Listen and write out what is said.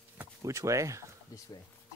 Which way? This way.